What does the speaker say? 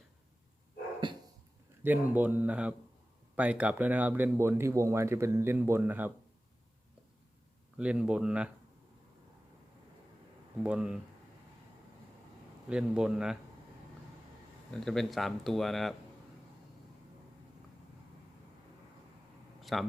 เล่นบนนะครับ ไปกลับด้วยนะครับ เล่นบนที่วงไว้จะเป็นเล่นบนนะครับ เล่นบนนะ บน เล่นบนนะ มันจะเป็น3ตัวนะครับ3